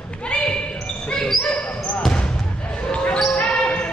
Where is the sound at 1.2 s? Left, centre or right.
Centre.